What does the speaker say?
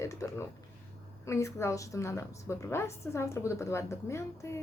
Я тепер, ну, мені сказали, що там треба з собою привезти завтра, буду подавати документи.